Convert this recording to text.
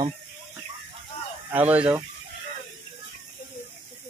আৰু লৈ যাওঁ।